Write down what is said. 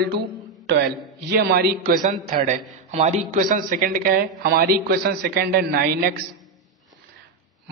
To 12। ये हमारी equation third है। हमारी इक्वेशन सेकंड क्या है? हमारी इक्वेशन सेकंड है 9x।